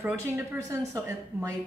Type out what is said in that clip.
Approaching the person, so it might